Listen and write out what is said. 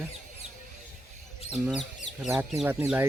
અને રાતની વાતની લાઈટ.